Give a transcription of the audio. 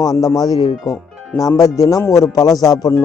அந்த மாதிரி இருக்கும். நம்ம தினம் ஒரு பழம் சாப்பிடணும்.